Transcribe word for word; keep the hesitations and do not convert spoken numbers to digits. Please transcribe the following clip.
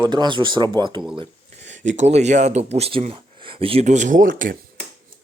Одразу срабатували. І коли я, допустим, їду з горки,